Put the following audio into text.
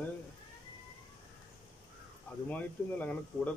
അതുമായിട്ടൊന്നുമല്ല, അങ്ങനെ കൂടെ.